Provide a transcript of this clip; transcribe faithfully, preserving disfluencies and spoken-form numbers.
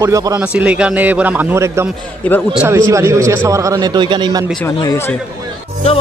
কৰিব পৰা নাছিল, সেইকাৰণে এইবাৰ মানুহৰ একদম এইবাৰ উৎসাহ বেছি বাঢ়ি গৈছে চাবৰ কাৰণে। তো সেইকাৰণে ইমান বেছি মানুহ আহি আছে।